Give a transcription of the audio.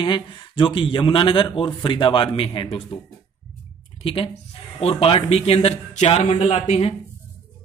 हैं, जो कि यमुनानगर और फरीदाबाद में है दोस्तों। ठीक है, और पार्ट बी के अंदर 4 मंडल आते हैं।